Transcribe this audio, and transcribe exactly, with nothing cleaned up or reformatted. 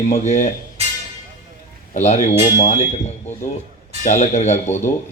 ನಿಮಗೆ ಲಾರಿ ಓ ಮಾಲೀಕರಿಗಾಗ್ಬೋದು, ಚಾಲಕರಿಗಾಗ್ಬೋದು.